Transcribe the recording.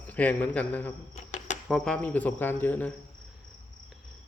แพงเหมือนกันนะครับ เพราะพระมีประสบการณ์เยอะนะ